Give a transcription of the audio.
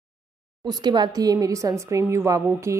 उसके बाद थी ये मेरी सनस्क्रीन युवावो की।